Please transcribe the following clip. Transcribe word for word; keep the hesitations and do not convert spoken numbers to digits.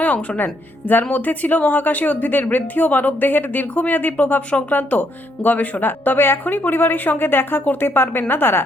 অংশ নেন, যার মধ্যে ছিল মহাকাশে উদ্ভিদের বৃদ্ধি ও মানবদেহের দীর্ঘমেয়াদী প্রভাব সংক্রান্ত গবেষণা। তবে এখনই পরিবারের সঙ্গে দেখা করতে পারবেন না তারা।